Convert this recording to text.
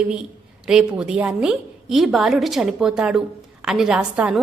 రేపు ఉదయాన్నే ఈ బాలుడు చనిపోతాడు అని రాస్తాను.